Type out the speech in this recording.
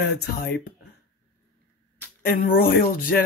Type and Royal.